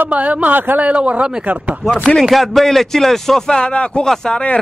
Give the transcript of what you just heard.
Maha kale ila warrami karta. War filinkaad bayla jilayso Fahdaa ku khasaaray.